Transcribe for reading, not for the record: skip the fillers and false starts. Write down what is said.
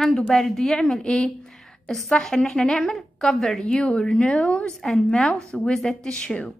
عنده برد يعمل إيه؟ الصح ان إحنا نعمل cover your nose and mouth with a tissue.